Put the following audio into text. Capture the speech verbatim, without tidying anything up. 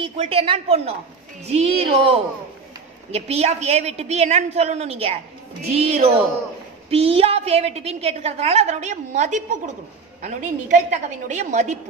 Equal to என்னன்னு போடணும்? Zero. இங்க P of ஏ வெட்டு பி என்னன்னு சொல்லணும் நீங்க? Zero. P of ஏ வெட்டு பின்னு கேட்டிருக்கிறதுனால அதனுடைய மதிப்பு கொடுக்கணும், அதனுடைய நிகழ்தகவினுடைய மதிப்பு.